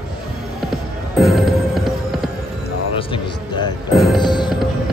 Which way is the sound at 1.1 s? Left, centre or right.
Centre.